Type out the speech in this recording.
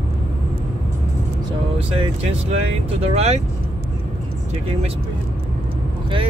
So say change lane to the right. Checking my speed. Okay.